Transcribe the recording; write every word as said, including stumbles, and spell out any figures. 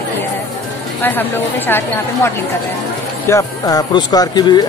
किया है और हम लोगों के साथ यहाँ पे मॉडलिंग कर रहे हैं। क्या पुरस्कार की भी?